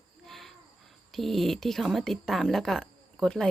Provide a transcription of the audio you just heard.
ที่เข้ามาติดตามแล้วก็กดไล